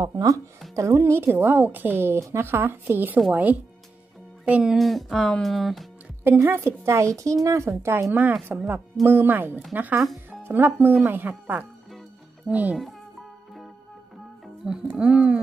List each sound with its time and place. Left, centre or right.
0.0 s a woman's voice: right
4.5 s speech: centre
4.7 s speech: centre
6.4 s a woman's voice: right
14.4 s speech: centre